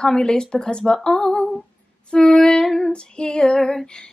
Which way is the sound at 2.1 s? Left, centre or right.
Left.